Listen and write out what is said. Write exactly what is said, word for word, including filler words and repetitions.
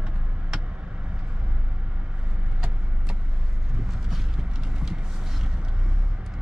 (no speech)